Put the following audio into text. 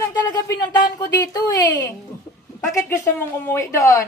Lang talaga pinuntahan ko dito eh. Bakit gusto mong umuwi doon?